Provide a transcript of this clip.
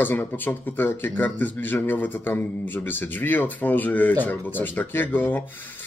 Na początku te takie karty zbliżeniowe to tam, żeby sobie drzwi otworzyć albo coś takiego.